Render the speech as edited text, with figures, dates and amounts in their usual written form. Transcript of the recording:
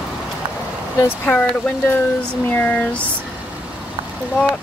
It has powered windows, mirrors, locks.